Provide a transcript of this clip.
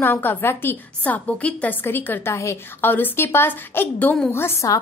नाम का व्यक्ति सांपों की तस्करी करता है और उसके पास एक दो मुंहा सांप।